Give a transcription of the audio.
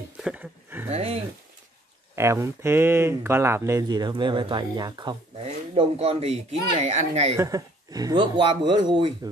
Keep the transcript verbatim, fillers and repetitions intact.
Đấy. Em cũng thế, ừ. Có làm nên gì đâu mấy mới toàn nhà không. Đấy, đông con thì kín ngày ăn ngày, bữa qua bữa thôi.